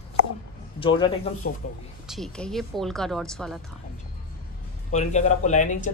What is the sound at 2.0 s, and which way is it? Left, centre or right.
Speech, centre.